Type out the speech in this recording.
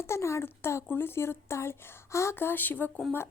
ಮಾತನಾಡುತ್ತಾ ಕುಳಿತಿರುತ್ತಾಳೆ. ಆಗ ಶಿವಕುಮಾರ್.